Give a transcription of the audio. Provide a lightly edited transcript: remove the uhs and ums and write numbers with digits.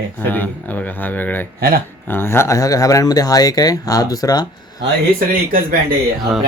हा, हा बघा, हा वेगळा आहे. है ना? हा, ह्या ह्या ब्रँडमध्ये हा एक आहे, हा दुसरा. हा, हे सगळे एकच ब्रँड आहे. हा.